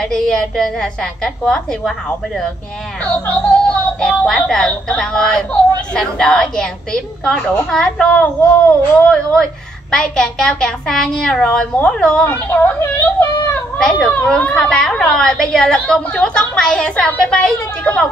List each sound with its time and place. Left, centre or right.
0.0 s speech: centre
3.0 s speech: centre
12.3 s speech: left
12.7 s a sound: left
13.7 s speech: centre